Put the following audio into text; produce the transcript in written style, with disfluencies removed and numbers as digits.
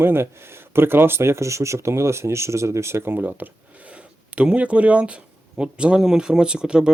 Мене прекрасно, я кажу, швидше втомилася, ніж розрядився акумулятор. Тому, як варіант, от в загальному інформацію, яку треба.